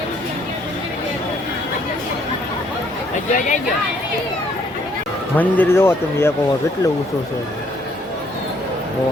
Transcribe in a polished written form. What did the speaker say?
મંદિર જોવો તમે એક વાર, કેટલું ઊંચું છે.